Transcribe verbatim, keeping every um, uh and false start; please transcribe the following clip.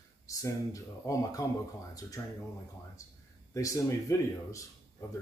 Send uh, all my combo clients or training only clients. They send me videos of their